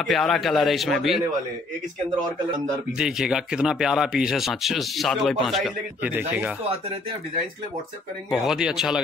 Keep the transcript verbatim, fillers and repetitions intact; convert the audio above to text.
प्यारा कलर है इसमें भी। रहने वाले हैं। एक इसके अंदर और कलर अंदर देखिएगा कितना प्यारा पीस है, सात बाई पाँच का। ये देखिएगा तो आते रहते हैं, डिजाइन के लिए व्हाट्सएप करेंगे, बहुत ही अच्छा लगा।